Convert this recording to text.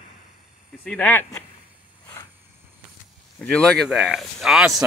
You see that? Would you look at that? Awesome.